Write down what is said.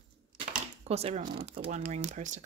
Of course, everyone wants the One Ring poster.